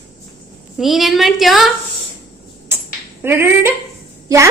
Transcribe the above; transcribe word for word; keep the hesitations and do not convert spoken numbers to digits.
ನೀನೇನ್ ಮಾಡ್ತೀಯೋ? ಯಾ.